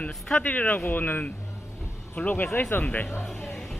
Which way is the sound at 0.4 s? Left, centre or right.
Left.